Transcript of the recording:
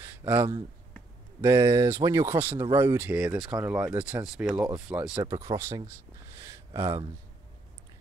There's when you're crossing the road here, there's kind of like, there tends to be a lot of like zebra crossings.